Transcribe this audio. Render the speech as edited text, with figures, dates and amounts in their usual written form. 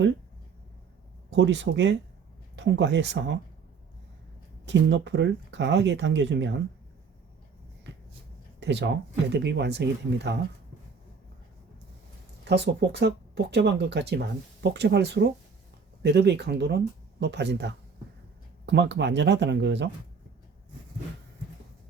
고리 속에 통과해서 긴 로프를 강하게 당겨주면 되죠. 매듭이 완성이 됩니다. 다소 복잡한 것 같지만 복잡할수록 매듭의 강도는 높아진다. 그만큼 안전하다는 거죠.